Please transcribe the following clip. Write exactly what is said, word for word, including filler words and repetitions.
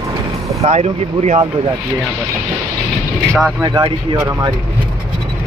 तो टायरों की बुरी हालत हो जाती है यहाँ पर, साथ में गाड़ी की और हमारी भी।